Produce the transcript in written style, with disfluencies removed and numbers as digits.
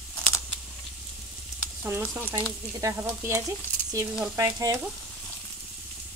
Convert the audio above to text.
ସମସ୍ତଙ୍କ ପାଇଁ ଦୁଇଟା ହେବ ପିଆଜି, ସିଏ ବି ଭଲ ପାଏ ଖାଇବାକୁ।